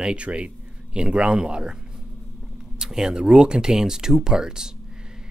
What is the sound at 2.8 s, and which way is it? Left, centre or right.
Speech, centre.